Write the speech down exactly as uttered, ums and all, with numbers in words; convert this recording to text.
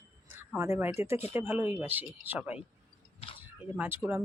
আমাদের বাড়িতে তো খেতে ভালোই বাসে সবাই। এই যে মাছগুলো আমি।